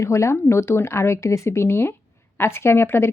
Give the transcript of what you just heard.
হলাম নতুন আরও একটি রেসিপি নিয়ে। আজকে আমি আপনাদের